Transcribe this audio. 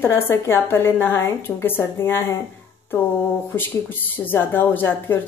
तरह से कि आप पहले नहाएं, चूँकि सर्दियां हैं तो खुश्की कुछ ज़्यादा हो जाती है। और।